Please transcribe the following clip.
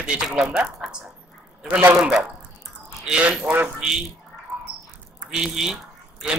ডেটগুলো আমরা। আচ্ছা, এরপর November, NOVEM।